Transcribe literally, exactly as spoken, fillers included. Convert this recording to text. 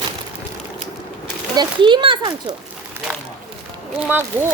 এটা কি মাছ আনছো? উমা গো।